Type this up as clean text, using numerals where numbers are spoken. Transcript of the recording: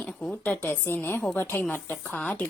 အခုတက်တက်ဆင်းနဲ့ဟိုဘက်ထိပ်မှာတစ်ခါဒီ